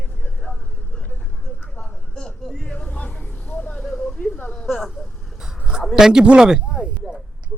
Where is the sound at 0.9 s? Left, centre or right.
Left.